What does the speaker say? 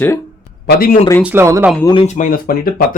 13 இன்ச்சில் வந்து நான் 3 இன்ச் மைனஸ் பண்ணிட்டு 10.